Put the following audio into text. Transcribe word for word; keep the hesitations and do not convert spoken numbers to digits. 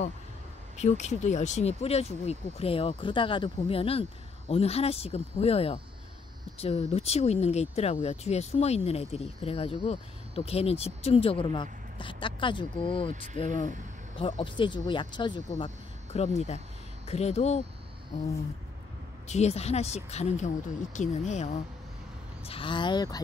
비오킬도 열심히 뿌려주고 있고 그래요. 그러다가도 보면은 어느 하나씩은 보여요. 저 놓치고 있는 게 있더라고요. 뒤에 숨어 있는 애들이. 그래가지고 또 걔는 집중적으로 막 다 닦아주고 어, 없애주고 약 쳐주고 막 그럽니다. 그래도 어, 뒤에서 하나씩 가는 경우도 있기는 해요. 잘 관리.